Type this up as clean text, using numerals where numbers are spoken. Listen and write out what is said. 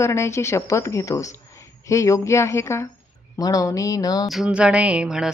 करण्याची शपथ घेतोस, हे योग्य आहे का? म्हणोनी न झुंजणे.